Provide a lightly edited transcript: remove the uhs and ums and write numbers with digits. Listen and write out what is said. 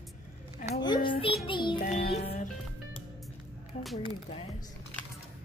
Our Oopsie daisies. Bad. How were you guys?